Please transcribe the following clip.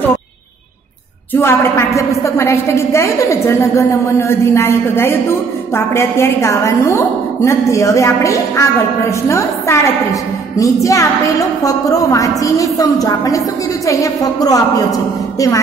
જો આપણે પાઠ્યપુસ્તકમાં રાષ્ટ્રગીત ગાયું હતું ને, જનગણ મન અધિનાયક ગાયું હતું, તો આપણે અત્યારે ગાવાનું નથી. હવે આપણે આગળ પ્રશ્ન 37, નીચે આપેલો ફકરો વાંચીને સમજો. આપણને શું કીધું છે? અહીંયા ફકરો આપ્યો છે, તે.